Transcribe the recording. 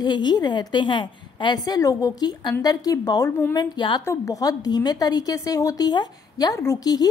ही रहते हैं। ऐसे लोगों की अंदर की बाउल मूवमेंट या तो बहुत धीमे तरीके से होती है या रुकी ही।